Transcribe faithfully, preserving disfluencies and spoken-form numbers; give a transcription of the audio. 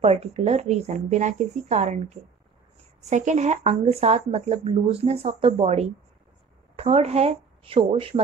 Particular reason, बिना किसी कारण के। सेकंड है अंगसाद, मतलब looseness of the body. Third है शोष।